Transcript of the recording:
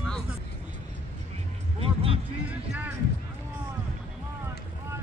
4-15, Jenny. 4, 1, 5.